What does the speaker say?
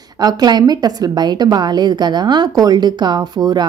Climate అసలు బయట బాగాలేదు కదా, కోల్డ్ కాఫ్.